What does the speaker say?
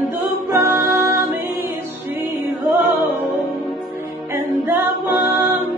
The promise she holds, and that one.